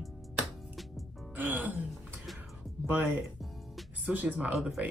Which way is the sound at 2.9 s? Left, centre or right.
Right.